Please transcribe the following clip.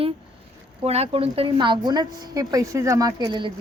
कोणाकडून तरी मागूनच हे पैसे जमा केलेले.